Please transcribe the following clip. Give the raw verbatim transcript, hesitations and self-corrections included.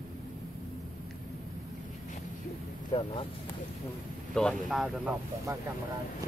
ចាំណា តន់ តើទៅនោះបាទកាមេរ៉ា។